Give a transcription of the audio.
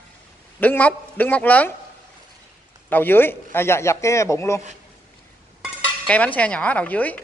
Đứng móc lớn đầu dưới, dập cái bụng luôn. Cây bánh xe nhỏ đầu dưới.